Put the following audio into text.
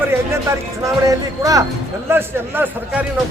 5ನೇ ತಾರೀಕು ಚುನಾವಣೆಯಲ್ಲಿ ಕೂಡ ಎಲ್ಲ ಎಲ್ಲ ಸರ್ಕಾರಿ.